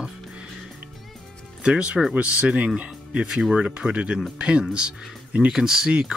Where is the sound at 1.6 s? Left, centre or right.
Right.